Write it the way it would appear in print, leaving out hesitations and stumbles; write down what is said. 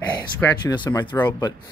scratchiness in my throat, but